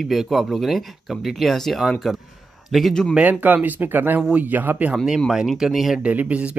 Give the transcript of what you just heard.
Back को आप लोगों ने कम्प्लीटली यहाँ से ऑन कर। लेकिन जो मेन काम इसमें करना है वो यहाँ पे हमने माइनिंग करनी है डेली बेसिस पे।